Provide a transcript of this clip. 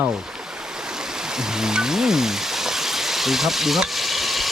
ว อื้อหือ ดูครับดูครับ